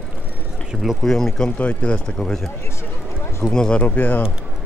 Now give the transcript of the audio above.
Przyblokują mi konto i tyle z tego będzie. Gówno zarobię, a.